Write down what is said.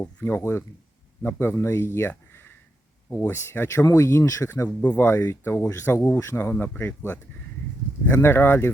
В нього, напевно, і є. Ось. А чому інших не вбивають, того ж Залужного, наприклад, генералів?